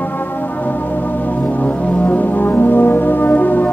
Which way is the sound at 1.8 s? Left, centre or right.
Left.